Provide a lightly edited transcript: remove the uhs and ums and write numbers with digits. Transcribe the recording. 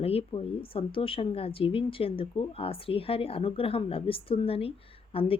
తొలగిపోయి సంతోషంగా జీవించేందుకు ఆ శ్రీహరి అనుగ్రహం లభిస్తుందని. అందుకే.